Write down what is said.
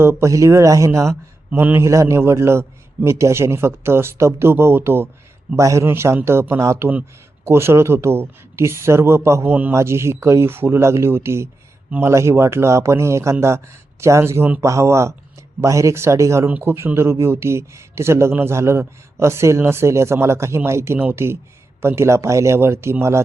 पहिली वेळ आहे ना, म्हणून हिला निवडलं. मी त्या क्षणी फक्त स्तब्ध उभा होतो. बाहेरून शांत, पण आतून कोसळत होतो. ती सर्व पाहून माझी ही कळी फुलू लागली होती. मलाही वाटलं आपणही एखादा चान्स घेऊन पाहावा. बाहेर एक साडी घालून खूप सुंदर उभी होती. तिचं लग्न झालं असेल नसेल याचा मला काही माहिती नव्हती. पण तिला पाहिल्यावर ती मला.